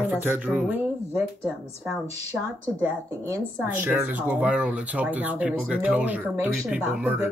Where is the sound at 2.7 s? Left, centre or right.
Right.